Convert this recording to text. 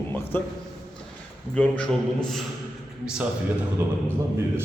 Bulunmakta. Bu görmüş olduğunuz misafir yatak odalarımızdan biridir.